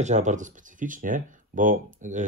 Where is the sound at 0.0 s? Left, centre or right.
Right.